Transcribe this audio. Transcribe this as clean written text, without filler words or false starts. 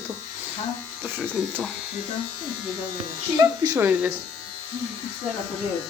То щось не то. Не то? Я тобі дали. Пішов він в ліс. Зараз подивимось.